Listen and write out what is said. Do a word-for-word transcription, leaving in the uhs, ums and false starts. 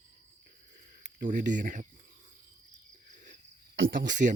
ดูดีๆนะครับ ต้องเซียน